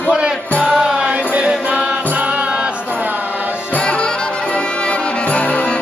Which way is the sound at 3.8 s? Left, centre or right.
Left.